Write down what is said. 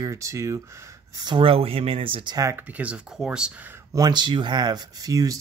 To throw him in his attack because, of course, once you have fused